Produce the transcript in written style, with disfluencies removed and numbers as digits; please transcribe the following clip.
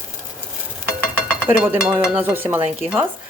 Переводимо його на зовсім маленький газ.